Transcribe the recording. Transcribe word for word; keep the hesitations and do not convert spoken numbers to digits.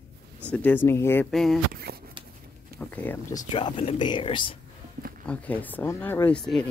It's a Disney headband. Okay, I'm just dropping the bears. Okay, so I'm not really seeing